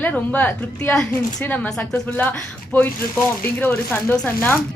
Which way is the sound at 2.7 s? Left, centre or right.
Left.